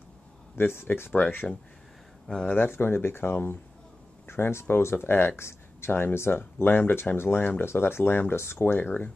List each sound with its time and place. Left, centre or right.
0.6 s speech: left
1.3 s speech: left